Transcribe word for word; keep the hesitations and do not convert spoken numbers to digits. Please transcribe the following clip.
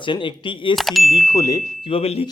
একটি AC leak হলে কিভাবে লিক।